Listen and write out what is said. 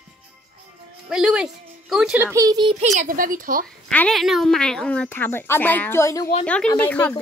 Wait, Lewis, go into the PvP at the very top. I don't know my own tablet. I might join a one. You're gonna be called.